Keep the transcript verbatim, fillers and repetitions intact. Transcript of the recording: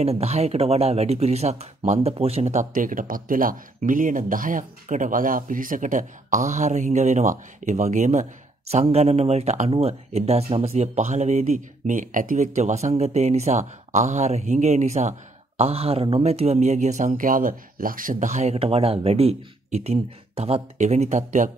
දහයකට වඩා වැඩි පිරිසක් මන්ද පෝෂණ තත්ත්වයකට පත් වෙලා මිලියන දහයකට වඩා පිරිසකට ආහාර හිඟ වෙනවා. ඒ වගේම සංගණන වලට අනුව එක්දාස් නවසිය පහළොවේදී මේ ඇතිවෙච්ච වසංගතය නිසා, ආහාර හිඟය නිසා ආහාර නොමැතිව මියගිය සංඛ්‍යාව ලක්ෂ දහයකට වඩා වැඩි. ඉතින් තවත් එවැනි තත්ත්වයක්.